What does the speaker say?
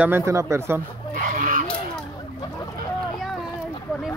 Una persona. Pues como miren, más que todo allá ponemos.